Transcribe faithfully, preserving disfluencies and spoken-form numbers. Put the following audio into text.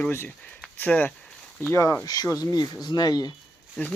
Друзі, це я що зміг з неї.